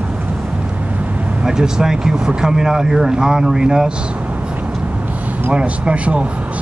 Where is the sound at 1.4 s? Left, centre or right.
Centre.